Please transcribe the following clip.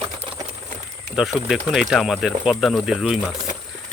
দর্শক দেখুন, এটা আমাদের পদ্মা নদীর রুই মাছ।